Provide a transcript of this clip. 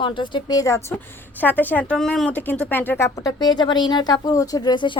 কন্ট্রাস্টে পেয়ে যাচ্ছ। সাথে শ্যান্টমের মধ্যে কিন্তু প্যান্টের কাপড়টা পেয়ে যাবার, ইনার কাপড় হচ্ছে ড্রেসের।